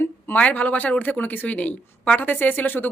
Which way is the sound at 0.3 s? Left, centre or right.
Left.